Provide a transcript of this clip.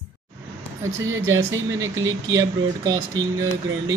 अच्छा, ये जैसे ही मैंने क्लिक किया ब्रॉडकास्टिंग ग्राउंडिंग।